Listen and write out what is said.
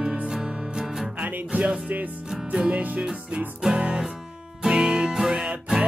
An injustice deliciously squared. Be prepared.